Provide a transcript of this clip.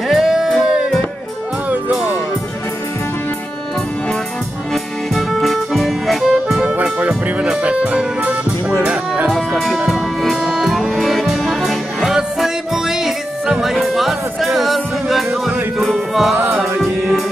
Hei, auzi-o! Ovo je poljoprivredna pesma. Lasă-i bui să mai pască lângă noi tu.